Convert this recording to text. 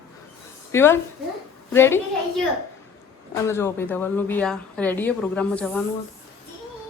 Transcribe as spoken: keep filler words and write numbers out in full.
પીવન ready? અને જો ભાઈ, ધવલનું બી આ રેડી છે, પ્રોગ્રામમાં જવાનું હતું.